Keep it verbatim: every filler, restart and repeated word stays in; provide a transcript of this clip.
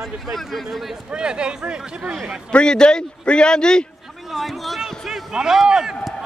Bring it, Bring it, Bring it, Bring it. Bring it, Dane. Bring it, Andy. Come on.